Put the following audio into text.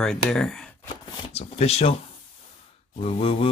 Right there. It's official. Woo, woo, woo.